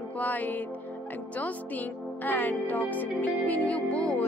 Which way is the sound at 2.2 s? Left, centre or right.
Left.